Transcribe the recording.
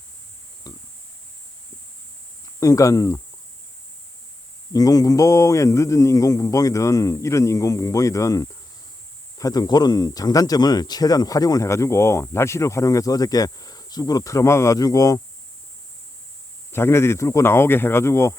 그러니까 인공분봉에 늦은 인공분봉이든 이른 인공분봉이든 하여튼 그런 장단점을 최대한 활용을 해가지고 날씨를 활용해서 어저께 쑥으로 틀어막아 가지고 자기네들이 뚫고 나오게 해가지고.